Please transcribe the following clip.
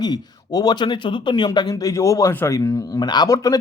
কি ও বচনের চতুর্থ নিয়মটা কিন্তু এই যে ও সরি মানে আবর্তনের।